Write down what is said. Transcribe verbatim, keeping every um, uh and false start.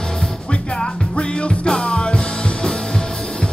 We got real scars.